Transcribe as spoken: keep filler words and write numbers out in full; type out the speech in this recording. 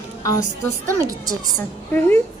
Ağustos'ta mı gideceksin? Hı hı.